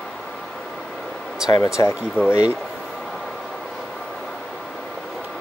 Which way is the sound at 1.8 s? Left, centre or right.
Left.